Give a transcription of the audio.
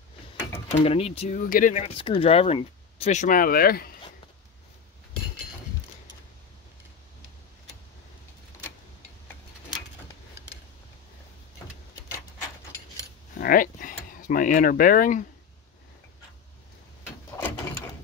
I'm going to need to get in there with a screwdriver and fish them out of there. All right, here's my inner bearing.